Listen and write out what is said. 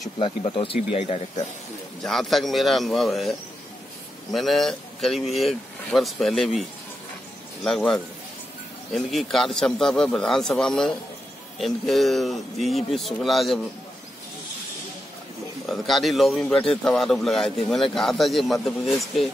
शुक्ला की बतौर CBI director? जहां तक मेरा अनुभव है, मैंने करीब एक वर्ष पहले भी लगभग इनकी कार्य क्षमता पर विधानसभा में इनके डीजीपी शुक्ला जब अधिकारी लॉबी में बैठे तब आरोप लगाए थे। मैंने कहा था ये मध्य प्रदेश के।